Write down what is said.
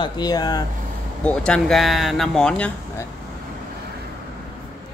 Cái bộ chăn ga 5 món nhá. Đấy.